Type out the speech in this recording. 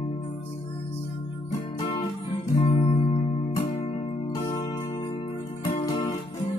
(no speech)